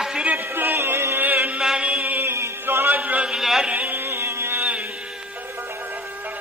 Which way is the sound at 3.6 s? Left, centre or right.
Right.